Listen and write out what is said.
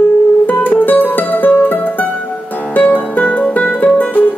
(no speech)